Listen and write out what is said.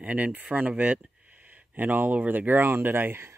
And in front of it and all over the ground that I